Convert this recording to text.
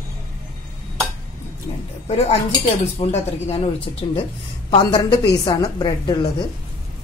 ഇപ്പോൾ ഒരു 5 ടേബിൾ സ്പൂണിന്റെ അത്രയ്ക്ക് ഞാൻ ഒഴിച്ചിട്ടുണ്ട്. 12 പീസാണ് ബ്രെഡ് ഉള്ളത്.